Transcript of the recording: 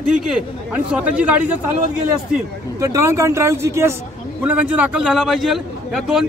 ठीक आहे, आणि स्वतःची गाडी जर चालवत गेले असतील तर ड्रंक अँड ड्राईव्हची केस गुन्हा त्यांची दाखल झाला पाहिजे. या दोन.